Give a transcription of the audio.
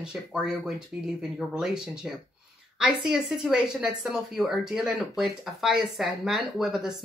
Or you're going to be leaving your relationship. I see a situation that some of you are dealing with a fire sign man, whoever this